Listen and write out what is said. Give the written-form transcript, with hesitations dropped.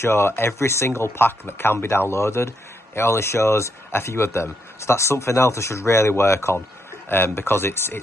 Show every single pack that can be downloaded. It only shows a few of them. So that's something else I should really work on, because it's